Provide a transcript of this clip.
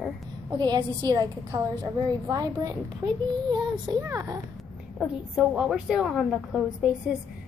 Okay, as you see, like the colors are very vibrant and pretty, so yeah. Okay, so while we're still on the clothes bases,